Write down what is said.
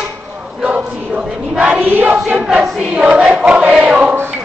Los tíos de mi marido siempre han sido de fogueo.